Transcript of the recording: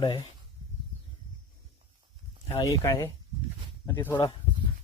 आहे. हा एक आहे आणि ते थोडा.